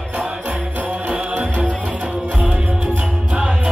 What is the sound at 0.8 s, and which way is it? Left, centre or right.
Music, right.